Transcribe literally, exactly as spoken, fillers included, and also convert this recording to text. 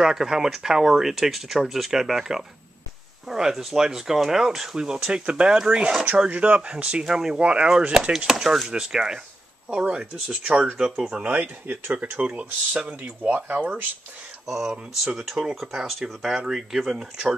Track of how much power it takes to charge this guy back up. Alright, this light has gone out. We will take the battery, charge it up, and see how many watt hours it takes to charge this guy. Alright, this is charged up overnight. It took a total of seventy watt hours. Um, so the total capacity of the battery given charge